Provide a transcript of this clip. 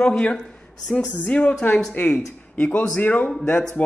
Here. Since 0 times 8 equals 0, that's